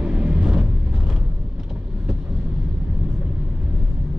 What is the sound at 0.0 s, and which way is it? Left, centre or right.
Vehicle, right.